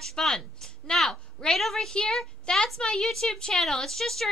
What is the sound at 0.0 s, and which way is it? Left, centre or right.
Speech, centre.